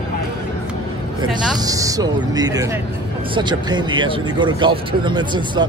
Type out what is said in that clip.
That is so needed. Such a pain in the ass when you go to golf tournaments and stuff.